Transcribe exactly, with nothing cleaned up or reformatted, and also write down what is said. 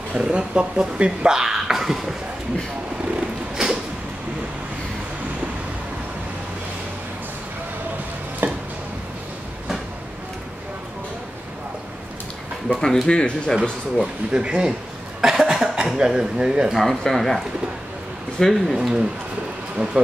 رابابابيبا. بقى عندي اثنين وعشرين ساعة باش نصور. تذبحين؟ قاعد تذبحين. نعم أنا كاع.